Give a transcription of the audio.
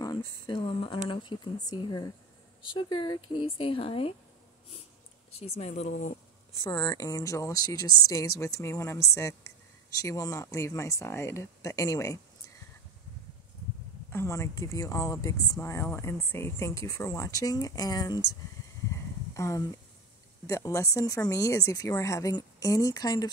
On film, I don't know if you can see her. Sugar, can you say hi? She's my little fur angel. She just stays with me when I'm sick. She will not leave my side. But anyway, I want to give you all a big smile and say thank you for watching. And the lesson for me is if you are having any kind of